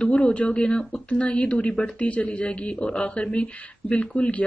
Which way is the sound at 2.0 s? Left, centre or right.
Left.